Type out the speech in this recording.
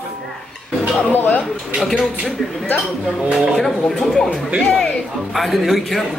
안 먹어요? 아, 계란국 드세요? 진짜? 계란국 엄청 좋아하네. 예. 아, 근데 여기 계란국.